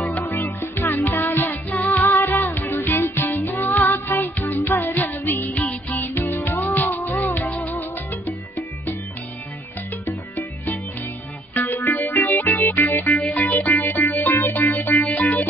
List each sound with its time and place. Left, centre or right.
0.2 s music: left
10.0 s music: left